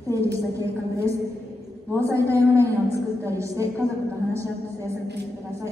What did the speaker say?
整理した計画です。防災タイムラインを作ったりして、家族と話し合って制作してください。